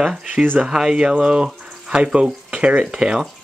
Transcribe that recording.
She's a high yellow hypo carrot tail.